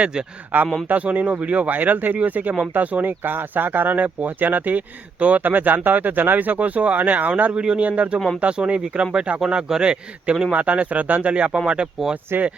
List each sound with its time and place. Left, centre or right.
0.0 s speech: centre
0.5 s speech: right
12.3 s speech: right